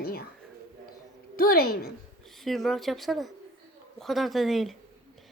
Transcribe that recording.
Ya. Dur Eymen. Zoom out yapsana. O kadar da değil.